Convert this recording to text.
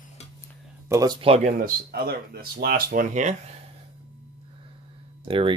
But let's plug in this last one here. There we